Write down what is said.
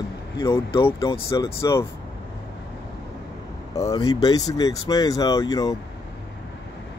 You know, dope don't sell itself. He basically explains how, you know,